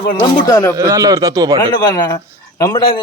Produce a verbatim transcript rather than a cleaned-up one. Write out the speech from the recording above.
ரம்புட்டான. நல்ல ஒரு தத்துவ பாட்டு. ரெண்டு பண்ண ரம்புட்டான்.